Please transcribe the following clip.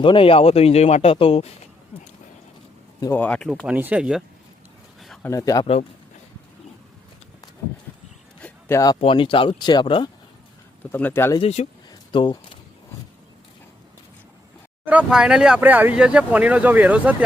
વાંધો નહીં, આવો તો એન્જોય માટે. તો જો આટલું પાણી છે અહીંયા અને ત્યાં આપણે ત્યાં પાણી ચાલુ જ છે આપણે, તો તમને ત્યાં લઈ જઈશું. તો મિત્રો, ફાઇનલી આપણે આવી ગયા છે. પાણીનો જો વેરો છે.